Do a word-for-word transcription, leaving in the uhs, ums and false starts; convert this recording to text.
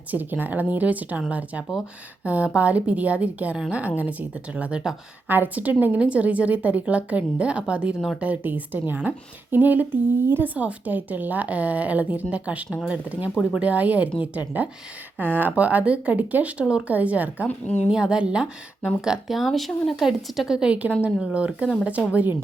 അരച്ചിരിക്കണം. ഇളനീര് വെച്ചിട്ടാണല്ലോ അരച്ചത്. അപ്പോൾ പാല് പിരിയാതിരിക്കാനാണ് അങ്ങനെ ചെയ്തിട്ടുള്ളത് കേട്ടോ. അരച്ചിട്ടുണ്ടെങ്കിലും ചെറിയ ചെറിയ തരികളൊക്കെ ഉണ്ട്. അപ്പോൾ അത് ഇരുന്നോട്ടെ, ടേസ്റ്റ് തന്നെയാണ്. ഇനി അതിൽ തീരെ സോഫ്റ്റായിട്ടുള്ള ഇളനീരിന്റെ കഷ്ണങ്ങൾ എടുത്തിട്ട് ഞാൻ പൊടി പൊടിയായി അരിഞ്ഞിട്ടുണ്ട്. അപ്പോൾ അത് കടിക്കാൻ ഇഷ്ടമുള്ളവർക്ക് അത് ചേർക്കാം. ഇനി അതല്ല, നമുക്ക് അത്യാവശ്യം അങ്ങനെ കടിച്ചിട്ടൊക്കെ കഴിക്കണം എന്നുള്ളവർക്ക് നമ്മുടെ ചവ്വരി ഉണ്ട്.